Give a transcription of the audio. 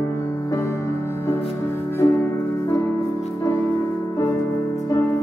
(no speech)